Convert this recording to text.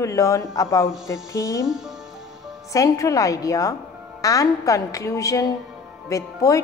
Learn about the theme, central idea and conclusion with poetry.